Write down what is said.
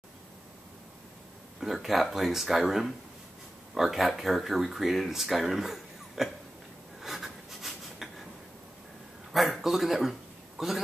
Is our cat playing Skyrim? Our cat character we created in Skyrim. Ryder, go look in that room. Go look in